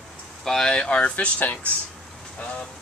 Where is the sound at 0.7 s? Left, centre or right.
Left.